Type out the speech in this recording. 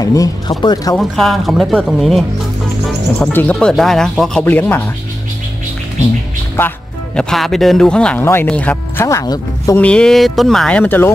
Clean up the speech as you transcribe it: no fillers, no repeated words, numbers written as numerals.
นี่เขาเปิดเขาข้างๆเขาไม่ได้เปิดตรงนี้นี่ แต่ความจริงก็เปิดได้นะเพราะเขาเลี้ยงหมา ไปะเดี๋ยวพาไปเดินดูข้างหลังหน่อยนึงครับข้างหลังตรงนี้ต้นไม้มันจะโล่ง